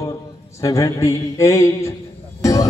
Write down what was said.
78.